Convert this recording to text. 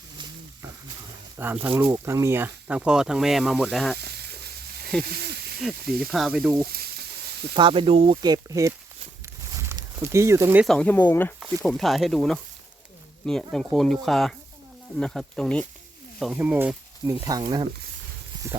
ตามทั้งลูกทั้งเมีย ทั้งพ่อทั้งแม่มาหมดแล้วฮะ เดี๋ยวจะพาไปดูเก็บเห็ด เมื่อกี้อยู่ตรงนี้2 ชั่วโมงนะที่ผมถ่ายให้ดูเนาะ เนี่ยตรงโคนยูคา นะครับ ตรงนี้2 ชั่วโมงหนึ่งถังนะครับ